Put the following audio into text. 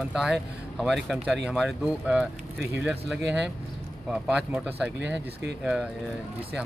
बनता है। हमारे कर्मचारी, हमारे 2 थ्री व्हीलर्स लगे हैं, 5 मोटरसाइकिलें हैं जिससे।